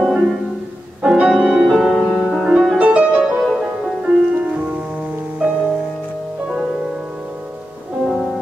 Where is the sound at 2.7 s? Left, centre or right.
Right.